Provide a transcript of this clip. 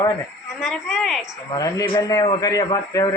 ને? આ મારા ફેવરેટ છે. અમારા અંજલિબેનને વઘારિયા ભાત ફેવરેટ.